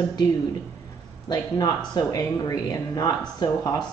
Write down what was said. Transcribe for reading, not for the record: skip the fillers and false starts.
Subdued, like not so angry and not so hostile.